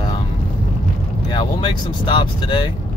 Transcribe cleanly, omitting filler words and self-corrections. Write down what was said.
Yeah, we'll make some stops today.